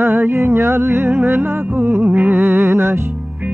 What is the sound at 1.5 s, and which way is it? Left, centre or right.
Music, right.